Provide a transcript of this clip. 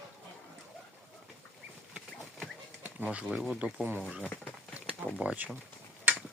Можливо, допоможе. Побачимо.